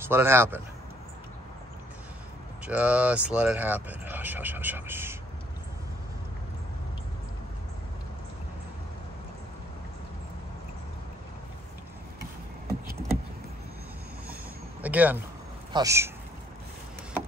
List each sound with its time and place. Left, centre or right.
0.0 s speech: centre
2.6 s speech: centre
12.2 s vehicle: right
14.8 s a sound: centre
15.7 s speech: centre